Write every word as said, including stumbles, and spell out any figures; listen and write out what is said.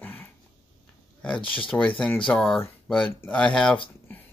That's just the way things are. But I have.